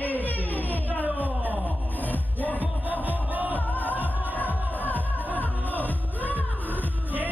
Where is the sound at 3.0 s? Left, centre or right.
Right.